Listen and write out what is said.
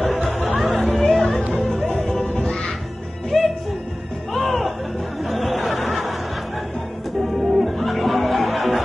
Peachy! Oh!